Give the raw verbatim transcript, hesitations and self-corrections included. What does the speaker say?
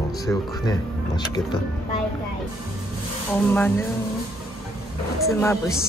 새우 크네. 맛있겠다. 엄마는 히츠마부시.